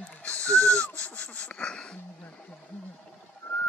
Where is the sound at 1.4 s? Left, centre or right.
Centre.